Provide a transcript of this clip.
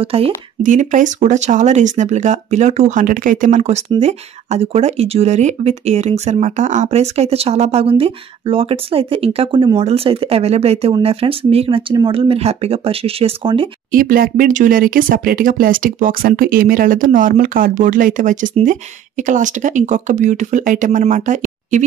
అవుతాయి. దీని ప్రైస్ కూడా చాలా రీజనబుల్గా బిలో 200కి అయితే మనకు వస్తుంది. అది కూడా ఈ jewellery with ear rings అనమాట. ఆ ప్రైస్కి అయితే చాలా బాగుంది. లాకెట్స్లో అయితే ఇంకా కొన్ని మోడల్స్ అయితే అవైలబుల్ అయితే ఉన్నాయి ఫ్రెండ్స్. మీకు నచ్చిన మోడల్ మీరు హ్యాపీగా పర్చేస్ చేసుకోండి. ఈ బ్లాక్ బీడ్ జ్యువెలరీకి సపరేట్గా ప్లాస్టిక్ బాక్స్ అంటూ ఏమీ రాలేదు, నార్మల్ కార్డ్బోర్డ్లో అయితే వచ్చేసింది. ఇక లాస్ట్గా ఇంకొక బ్యూటిఫుల్ ఐటమ్ అనమాట. ఇవి.